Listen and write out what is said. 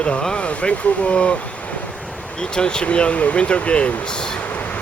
밴쿠버 2012년 Winter Games.